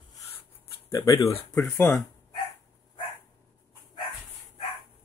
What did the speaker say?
That video was pretty fun.